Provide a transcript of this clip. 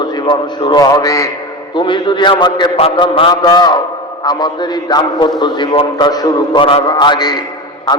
জীবন শুরু হবে। তুমি যদি আমাকে বাধা না দাও, আমাদের এই দাম্পত্য জীবনটা শুরু করার আগে।